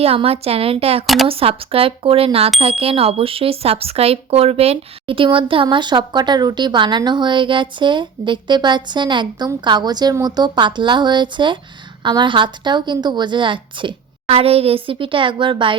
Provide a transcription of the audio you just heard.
আমার চ্যানেলটা এখনও সাবস্ক্রাইব করে না থাকেন অবশ্যই সাবস্ক্রাইব করবেন। ইতিমধ্যে আমার সবকটা রুটি বানানো হয়ে গেছে, দেখতে পাচ্ছেন একদম কাগজের মতো পাতলা হয়েছে, আমার হাতটাও কিন্তু বোঝা যাচ্ছে। আর এই রেসিপিটা একবার বাড়ি।